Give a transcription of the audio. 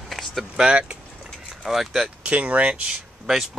It's the back. I like that King Ranch baseball.